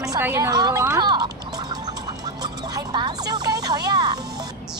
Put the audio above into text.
Kayo naroon. 係板燒雞腿啊！